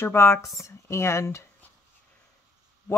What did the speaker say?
Box and